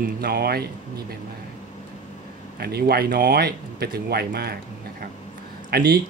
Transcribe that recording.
น้อยนี่ไปมาก อันนี้ไวน้อยไปถึงไวมากนะครับ อันนี้